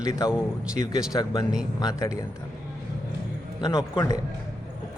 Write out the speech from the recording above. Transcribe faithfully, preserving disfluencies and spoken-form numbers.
ತಾವು ಚೀಫ್ ಗೆಸ್ಟಾಗಿ ಬನ್ನಿ, ಮಾತಾಡಿ ಅಂತ. ನಾನು ಒಪ್ಕೊಂಡೆ.